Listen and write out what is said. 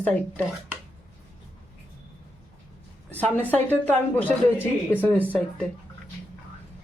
সাইডটায়, সামনের সাইডে তো আমি বসে রয়েছি, পেছনের সাইডটায়।